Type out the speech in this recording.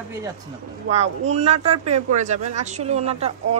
পেয়ে যাচ্ছেন আপনারা। ওয়াও, ওড়নাটার প্রেমে পড়ে যাবেন। আসলে ওড়নাটা।